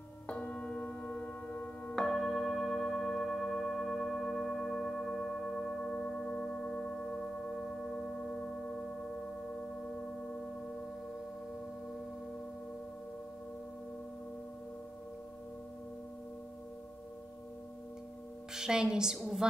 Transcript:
Przenieś uwagę.